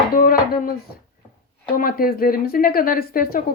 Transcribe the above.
Doğradığımız domateslerimizi ne kadar istersek o